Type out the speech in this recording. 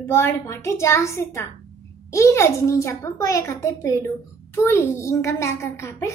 బోడపాటి జాసిత. ఈరోజు నేను చెప్పబోయే కథ పేరు పులి ఇంకా మేక కాపరి.